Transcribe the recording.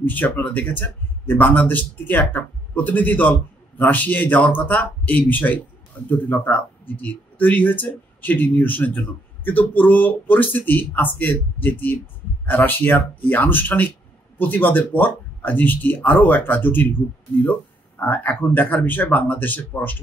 নিশ্চয়ই আপনারা দেখেছেন যে বাংলাদেশ থেকে একটা প্রতিনিধি দল রাশিয়ায় যাওয়ার কথা, এই বিষয়ে জটিলতা যেটি তৈরি হয়েছে সেটি নিরসনের জন্য। কিন্তু পুরো পরিস্থিতি আজকে যেটি রাশিয়ার এই আনুষ্ঠানিক প্রতিবাদের পর জিনিসটি আরও একটা জটিল রূপ নিল। এখন দেখার বিষয় বাংলাদেশের পররাষ্ট্র।